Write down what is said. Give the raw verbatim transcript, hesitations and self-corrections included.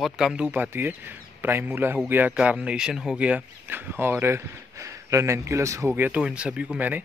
बहुत कम धूप आती है। प्राइमूला हो गया, कार्नेशन हो गया और रनैंकुलस हो गया, तो इन सभी को मैंने।